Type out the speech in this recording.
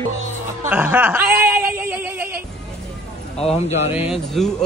अब हम जा रहे हैं जू।